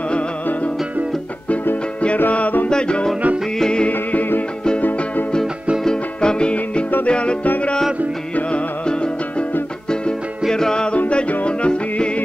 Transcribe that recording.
Tierra donde yo nací, caminito de Altagracia, tierra donde yo nací.